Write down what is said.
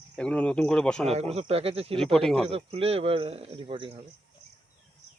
এগুলো নতুন করে বসানো। হ্যাঁ, এগুলো সব প্যাকেজে ছিল, প্যাকেট থেকে Reporting হবে। সব খুলে এবার রিপোর্টিং হবে।